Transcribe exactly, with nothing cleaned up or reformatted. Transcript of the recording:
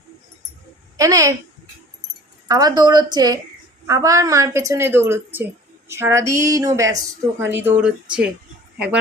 এনে আবার দৌড়চ্ছে, আবার মার পেছনে দৌড়চ্ছে, সারাদিন ও ব্যস্ত, খালি দৌড়চ্ছে। একবার।